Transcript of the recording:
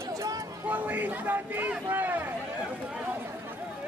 Police the defense!